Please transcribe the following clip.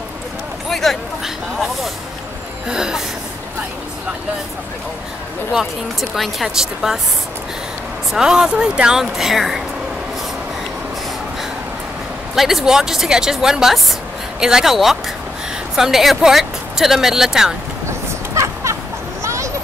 Oh my god. We're walking to go and catch the bus. It's all the way down there. Like this walk just to catch this one bus is like a walk from the airport to the middle of town.